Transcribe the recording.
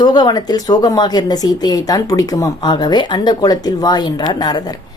அசோகவனத்தில் சோகமாக இருந்த சீதையை தான் பிடிக்குமாம். ஆகவே அந்த கோலத்தில் வா என்றார் நாரதர்.